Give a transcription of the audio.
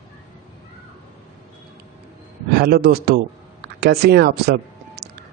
Hello दोस्तों, कैसे हैं आप सब।